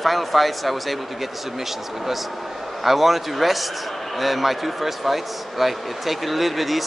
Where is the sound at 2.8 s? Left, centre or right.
Centre.